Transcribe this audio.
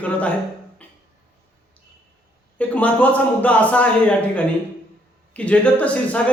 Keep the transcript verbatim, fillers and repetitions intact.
करत आहेत. एक महत्त्वाचा मुद्दा असा आहे या ठिकाणी की जयदत्त क्षीरसागर.